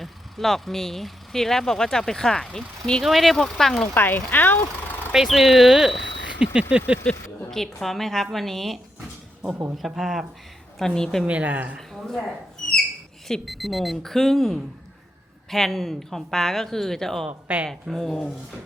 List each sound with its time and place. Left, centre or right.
0.0 s speech: centre
3.0 s a woman's voice: centre
3.9 s speech: left
5.1 s a woman's voice: centre
6.4 s vehicle: centre
7.0 s a woman's voice: centre
10.8 s speech: centre
11.3 s a woman's voice: centre
11.8 s a woman's voice: centre
17.2 s a woman's voice: right
17.7 s speech: centre